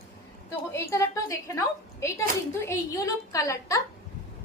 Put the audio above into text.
তো এই কালারটাও দেখে নাও। এইটা কিন্তু এই ইয়েলো কালারটা।